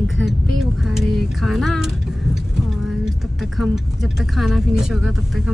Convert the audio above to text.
घर पे, वो खा रहे हैं खाना, और तब तक हम जब तक खाना फिनिश होगा तब तक हम।